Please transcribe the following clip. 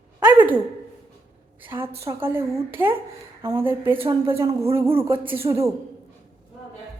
I বেটু, সাত সকালে উঠে আমাদের পেছন পেছন ঘুরু ঘুরু করছে শুধু।